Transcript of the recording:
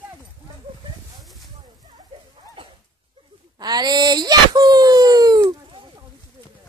Allez, yahoo!